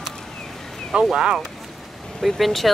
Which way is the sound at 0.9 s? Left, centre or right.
Right.